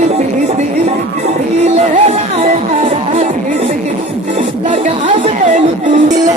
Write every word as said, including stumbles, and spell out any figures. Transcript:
लगावेलू।